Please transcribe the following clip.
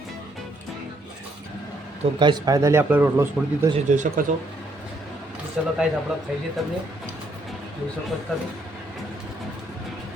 તો guys, finally આપણે રોટલો છોડી દીધો છે, જોઈ શકો છો. તો ચલો ગાઈસ, આપણે ખાઈ લઈએ. તમે જોઈ શકો છો તમે.